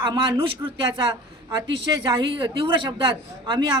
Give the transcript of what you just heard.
अमानुष कृत्याचा अतिशय जाहीर तीव्र शब्दात आम्ही.